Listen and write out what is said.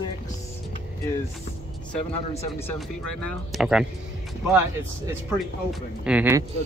6 is 777 feet right now. Okay. But it's pretty open. So